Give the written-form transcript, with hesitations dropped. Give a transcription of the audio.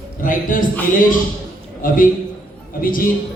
Writers Nilesh, Abhijit.